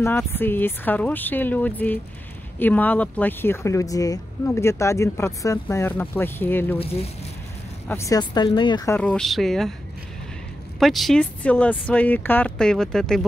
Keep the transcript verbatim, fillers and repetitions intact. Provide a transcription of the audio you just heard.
Нации есть хорошие люди и мало плохих людей. Ну, где-то один процент, наверное, плохие люди. А все остальные хорошие. Почистила своей картой вот этой.